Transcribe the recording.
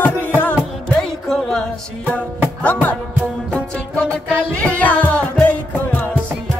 দেখো আসিয়া, আমার বন্ধু চিকন কালিয়া দেখো আসিয়া।